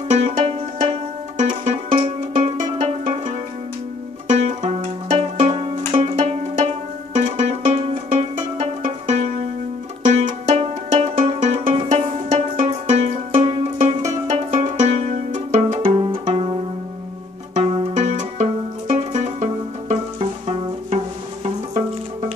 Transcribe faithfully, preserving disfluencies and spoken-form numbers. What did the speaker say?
(no speech)